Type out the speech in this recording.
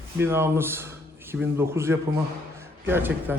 Binamız 2009 yapımı. Gerçekten.